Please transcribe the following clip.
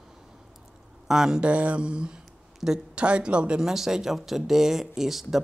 And the title of the message of today is The